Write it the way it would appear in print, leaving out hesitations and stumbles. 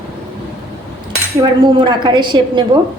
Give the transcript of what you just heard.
এবার মোমোর আকারে শেপ নেব।